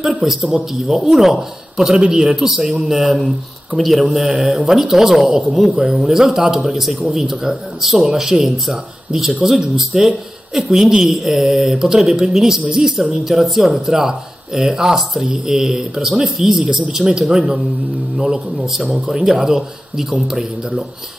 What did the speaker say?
Per questo motivo. Uno potrebbe dire: tu sei come dire, un vanitoso o comunque un esaltato perché sei convinto che solo la scienza dice cose giuste e quindi potrebbe benissimo esistere un'interazione tra astri e persone fisiche, semplicemente noi non siamo ancora in grado di comprenderlo.